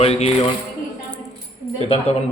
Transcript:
বাড়ি গিয়ে যখন খেতাম তখন।